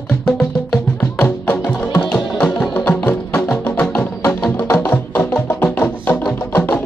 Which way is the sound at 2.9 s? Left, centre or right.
Left.